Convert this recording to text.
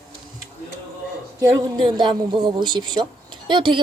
여러분들도 한번 먹어보십시오. 이거 되게.